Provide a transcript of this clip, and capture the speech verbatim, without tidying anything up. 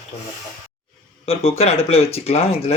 ஒரு குக்கர் அடுப்பில் வச்சுக்கலாம். இதில்.